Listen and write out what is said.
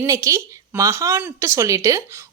இன்னைக்கு மகான்ட்டு சொல்லிட்டு.